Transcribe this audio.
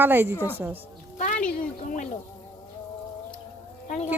পালাই দিতেছস। পানি কমাইলো। পানি।